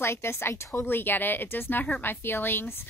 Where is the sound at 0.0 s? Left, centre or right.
Left.